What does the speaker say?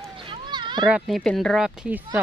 รอบนี้เป็นรอบที่